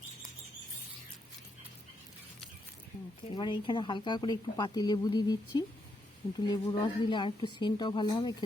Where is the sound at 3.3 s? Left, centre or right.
Centre.